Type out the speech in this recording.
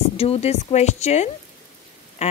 Do this question.